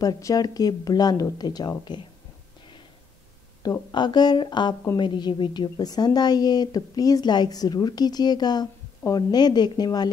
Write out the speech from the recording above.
चढ़ के बुलंद होते जाओगे। तो अगर आपको मेरी ये वीडियो पसंद आई है तो प्लीज़ लाइक ज़रूर कीजिएगा और नए देखने वाले।